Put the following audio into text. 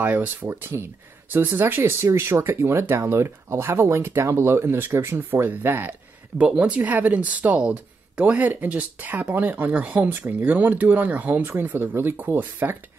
iOS 14. So this is actually a Siri shortcut you want to download. I'll have a link down below in the description for that. But once you have it installed, go ahead and just tap on it on your home screen. You're going to want to do it on your home screen for the really cool effect.